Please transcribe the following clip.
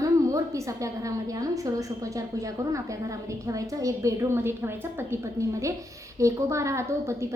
म्हणून मोर पीस आपल्या घरामध्ये आणून षोडशोपचार पूजा करून आपल्या घरामध्ये ठेवायचं. एक बेडरूममध्ये ठेवायचं. पती पत्नीमध्ये एकोबा राहतो. पती.